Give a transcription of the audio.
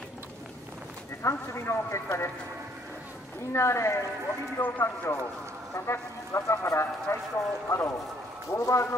3組の結果です。インナーレーン、帯広三条、佐々木、若原、斉藤、アロー、オーバー。